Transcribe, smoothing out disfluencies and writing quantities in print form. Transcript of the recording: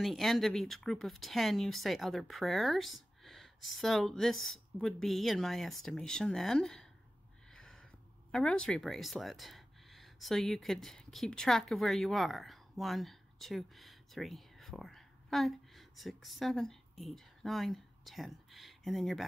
The end of each group of 10, you say other prayers. So this would be, in my estimation then, a rosary bracelet. So you could keep track of where you are. 1, 2, 3, 4, 5, 6, 7, 8, 9, 10. And then you're back.